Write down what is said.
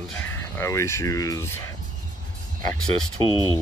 I always use Access Tool.